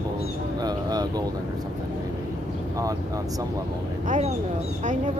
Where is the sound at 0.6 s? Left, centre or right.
Centre.